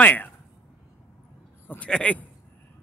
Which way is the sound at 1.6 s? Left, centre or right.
Left.